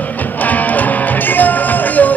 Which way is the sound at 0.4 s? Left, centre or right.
Left.